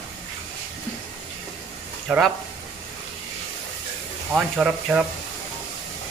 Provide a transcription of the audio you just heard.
Sarap. Oh, sarap, sarap.